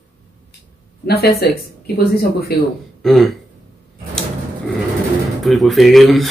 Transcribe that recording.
Nan fè sèks, ki pozisyon prefere w? Prefere m.